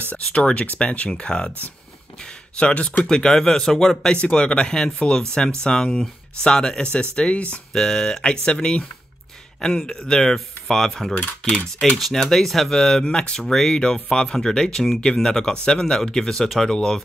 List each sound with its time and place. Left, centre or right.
0.0 s speech: left
4.1 s speech: centre
11.1 s speech: left
12.0 s speech: centre